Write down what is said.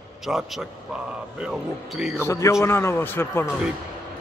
Čačak, pa Beovuk, tri igramo Sad je ovo nanovo sve ponovo. Tri.